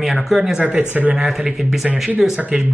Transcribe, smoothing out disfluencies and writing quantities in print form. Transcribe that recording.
Milyen a környezet, egyszerűen eltelik egy bizonyos időszak, és